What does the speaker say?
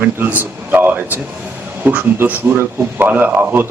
ইনস্ট্রুমেন্টালস গাওয়া হয়েছে। খুব সুন্দর সুর আর খুব ভালো আবহ।